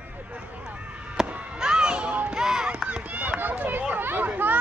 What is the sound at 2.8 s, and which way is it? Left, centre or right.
Speech, right.